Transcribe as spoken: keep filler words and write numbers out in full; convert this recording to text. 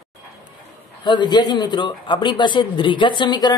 હવે વિદ્યાર્થી મિત્રો, આપણી પાસે દ્વિઘાત સમીકરણ.